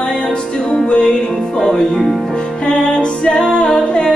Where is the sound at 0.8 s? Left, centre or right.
Left.